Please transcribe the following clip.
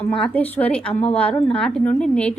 మాతేశ్వరి అమ్మవారు నాటి నుండి నేటి.